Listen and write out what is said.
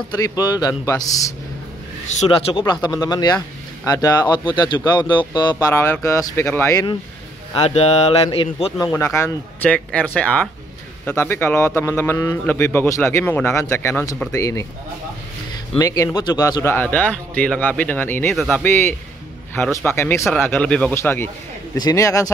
treble, dan bass. Sudah cukuplah teman-teman ya. Ada outputnya juga untuk ke paralel ke speaker lain. Ada line input menggunakan jack RCA. Tetapi kalau teman-teman lebih bagus lagi menggunakan jack Canon seperti ini. Mic input juga sudah ada, dilengkapi dengan ini, tetapi harus pakai mixer agar lebih bagus lagi. Di sini akan